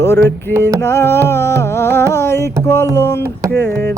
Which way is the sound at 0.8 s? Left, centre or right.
Left.